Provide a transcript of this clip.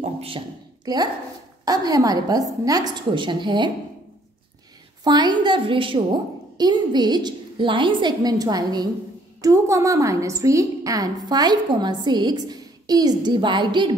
Option. Clear? अब है हमारे पास next question है, find the ratio in which line segment joining 2, -3 and 5, 6 is divided।